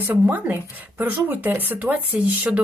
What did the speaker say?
Обмани, пережовуйте ситуації щодо.